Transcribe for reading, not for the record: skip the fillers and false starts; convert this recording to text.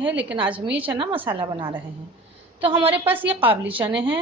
है, लेकिन आज हम ये चना मसाला बना रहे हैं। तो हमारे पास ये काबुली चने हैं।